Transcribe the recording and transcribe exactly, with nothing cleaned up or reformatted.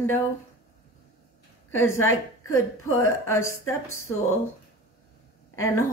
Window, 'cause I could put a step stool and